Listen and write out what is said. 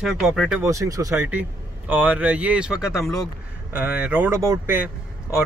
Cooperative housing society. और ये इस वक्त हम लोग राउंड अबाउट पे हैं। और।